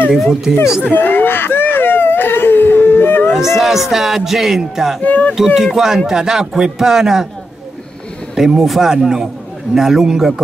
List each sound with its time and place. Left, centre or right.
0.2 s speech: centre
0.8 s a sound: left
3.3 s speech: centre
5.0 s speech: left
5.3 s speech: centre
8.4 s speech: centre